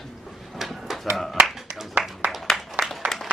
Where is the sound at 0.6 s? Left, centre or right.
Centre.